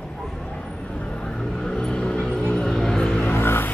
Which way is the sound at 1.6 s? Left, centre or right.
Centre.